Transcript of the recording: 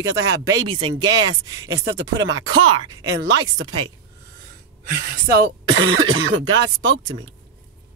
Because I have babies and gas and stuff to put in my car and lights to pay. So God spoke to me.